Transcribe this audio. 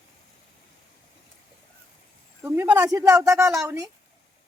तुम्ही पण अशीच लावता का लावणी?